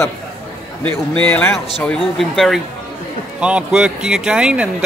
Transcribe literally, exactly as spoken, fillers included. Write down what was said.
Little meal out, so we've all been very hard working again, and.